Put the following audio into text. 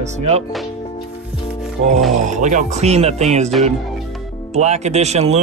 This thing up. Oh, look how clean that thing is, dude. Black edition.